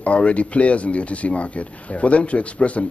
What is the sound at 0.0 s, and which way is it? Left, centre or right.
Speech, left.